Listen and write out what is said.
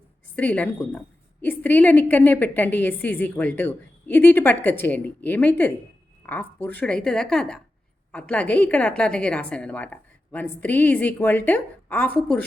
స్త్రీలు అనుకుందాం. ఈ స్త్రీలను ఇక్కడనే పెట్టండి. S is equal to ఇది ఇటు పట్టుకొచ్చేయండి, ఏమవుతుంది? హాఫ్ పురుషుడు అవుతుందా కాదా? అట్లాగే ఇక్కడ అట్లాగే రాశాను అనమాట. వన్ స్త్రీ is equal to half పురుషుడు.